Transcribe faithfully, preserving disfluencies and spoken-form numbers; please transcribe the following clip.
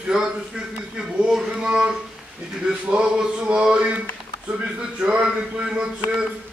Святости Христе Боже наш, и Тебе славу отсылаем, со безначальным Твоим Отцем.